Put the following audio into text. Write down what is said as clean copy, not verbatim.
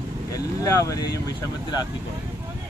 എല്ലാവരെയും വിഷമത്തിലാക്കിക്കൊണ്ട്.